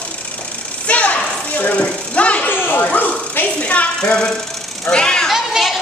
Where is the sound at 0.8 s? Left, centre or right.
Left.